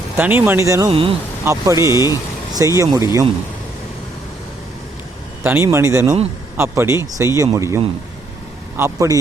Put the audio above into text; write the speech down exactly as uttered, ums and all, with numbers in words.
தனி மனிதனும் அப்படி செய்ய முடியும். தனி மனிதனும் அப்படி செய்ய முடியும். அப்படி.